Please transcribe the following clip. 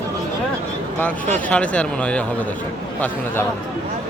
মাংস 4.5 মনে হয় হবে দর্শক, 5 মনে যাবে না।